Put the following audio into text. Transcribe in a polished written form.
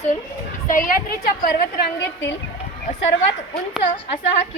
असून सह्याद्रीच्या पर्वतरांगेतील सर्वात उंच असा हा.